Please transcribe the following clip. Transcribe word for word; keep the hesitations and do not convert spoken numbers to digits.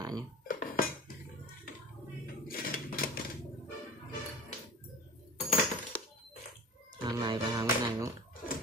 Nhé. Hàng này và hàng bên này cũng.